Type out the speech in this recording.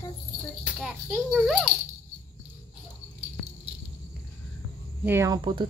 Ini yang putu